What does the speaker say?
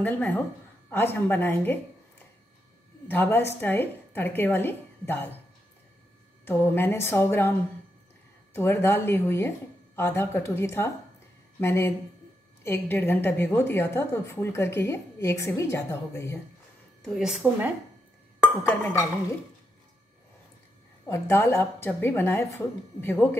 मंगलमय हो। आज हम बनाएंगे ढाबा स्टाइल तड़के वाली दाल। तो मैंने 100 ग्राम तुअर दाल ली हुई है, आधा कटोरी था, मैंने 1-1.5 घंटा भिगो दिया था, तो फूल करके ये एक से भी ज़्यादा हो गई है। तो इसको मैं कुकर में डालूंगी। और दाल आप जब भी बनाए भिगो के।